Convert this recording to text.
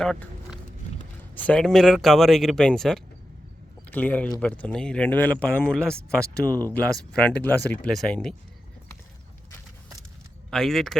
Side mirror cover ఎగిరిపోయింది sir, క్లియర్గా చూపెడుతున్నాయి. 2013లో first glass, front glass replace అయింది. ఐదింటికి.